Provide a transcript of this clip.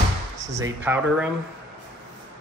This is a powder room.